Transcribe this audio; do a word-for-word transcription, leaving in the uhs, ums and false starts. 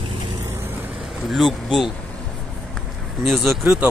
Люк был не закрыт.